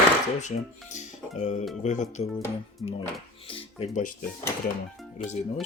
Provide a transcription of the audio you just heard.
Це вже виготовлені мною. Як бачите, окремо резиновий.